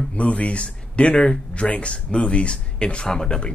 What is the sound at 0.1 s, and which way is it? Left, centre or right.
Speech, left.